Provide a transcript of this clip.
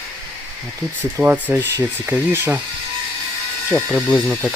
А тут ситуація ще цікавіша. Ще приблизно така.